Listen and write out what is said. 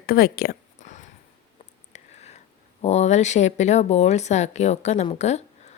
വയ്ക്കാം. Oval ഷേപ്പിലോ balls ആക്കിയോ ഒക്കെ നമുക്ക്.